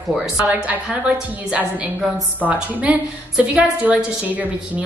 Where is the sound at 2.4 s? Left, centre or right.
Centre.